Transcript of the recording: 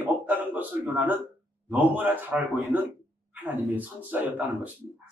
없다는 것을 요나는 너무나 잘 알고 있는 하나님의 선지자였다는 것입니다.